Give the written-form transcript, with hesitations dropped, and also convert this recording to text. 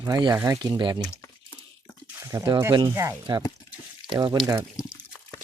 หาอยากหากินแบบนี้ ครับแต่ว่าเพิ่นครับ แต่ว่าเพิ่นก็